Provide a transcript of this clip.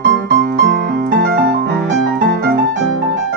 (no speech)